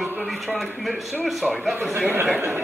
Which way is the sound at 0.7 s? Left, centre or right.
Centre.